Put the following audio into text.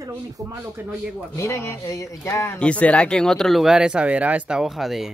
Lo único malo que no llego a... Miren, ya. ¿Y será que en otro lugar esa verá esta hoja de...?